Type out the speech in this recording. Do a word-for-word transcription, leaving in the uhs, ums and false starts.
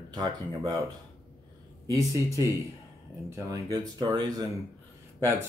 Talking about E C T and telling good stories and bad